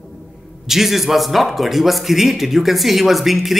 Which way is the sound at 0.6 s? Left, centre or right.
Centre.